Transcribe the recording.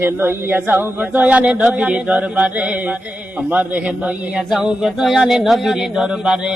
লইয়া যাও গো দয়ালে নবীর দরবারে, আমার লইয়া যাও গো দয়ালে নবীর দরবারে।